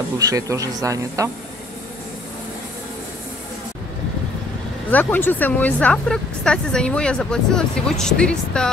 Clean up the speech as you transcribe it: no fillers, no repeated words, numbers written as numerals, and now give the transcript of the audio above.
Бывшая тоже занята. Закончился мой завтрак. Кстати, за него я заплатила всего 400